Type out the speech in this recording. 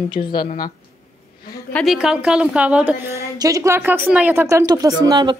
Cüzdanına. Hadi kalkalım kahvaltı. Çocuklar kalksınlar, yataklarını toplasınlar bak.